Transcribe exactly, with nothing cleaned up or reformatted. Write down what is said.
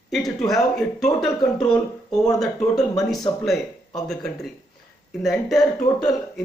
It to have a total control over the total money supply of the country. In the entire total.